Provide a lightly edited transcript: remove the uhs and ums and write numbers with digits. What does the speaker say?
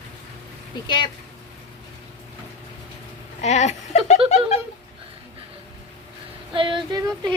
Pikit. Ayan. Ayusin mo, te.